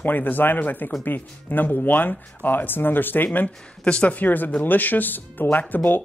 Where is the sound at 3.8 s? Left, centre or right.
Left.